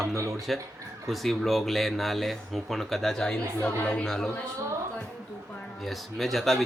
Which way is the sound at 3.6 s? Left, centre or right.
Centre.